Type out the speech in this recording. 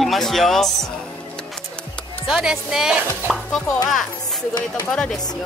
いますよ。そうですね。ここはすごいところですよ。